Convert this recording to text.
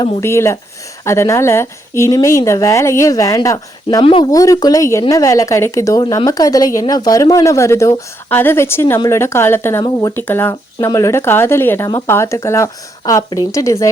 முடியல. அதனால இனிமே இந்த வேலையே வேண்டாம். நம்ம ஊருக்குள்ள என்ன வேலை கிடைக்குதோ, நமக்கு அதுல என்ன வருமானம் வருதோ அதை வச்சு நம்மளோட காலத்தை நம்ம ஓட்டிக்கலாம், நம்மளோட காதலியை நாம பார்த்துக்கலாம் அப்படின்ட்டு டிசைட்.